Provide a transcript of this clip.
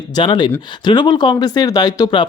জানালেন তৃণমূল কংগ্রেসের দায়িত্বপ্রাপ্ত।